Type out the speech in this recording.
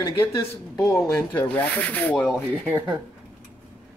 Gonna get this boiling to a rapid boil here.